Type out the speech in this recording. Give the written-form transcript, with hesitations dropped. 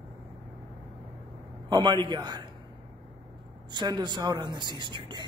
Almighty God, send us out on this Easter day.